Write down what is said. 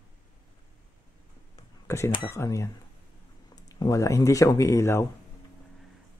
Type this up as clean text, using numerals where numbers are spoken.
Kasi ano yan. Wala, hindi siya umiilaw.